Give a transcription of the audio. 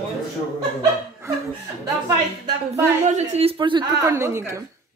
Давайте, давайте. Вы можете использовать прикольные ники.